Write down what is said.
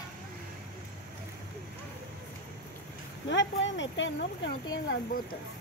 No se pueden meter, ¿no? Porque no tienen las botas.